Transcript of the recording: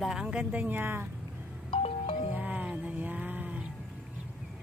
Ang ganda niya. Ayan, ayan.